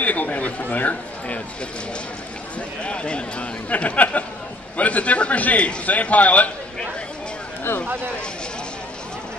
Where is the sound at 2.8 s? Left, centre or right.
Left.